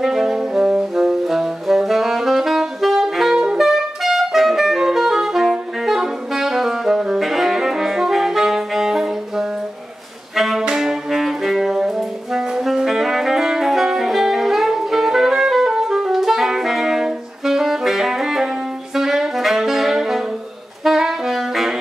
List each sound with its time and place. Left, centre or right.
0.0 s brass instrument: centre
10.3 s saxophone: centre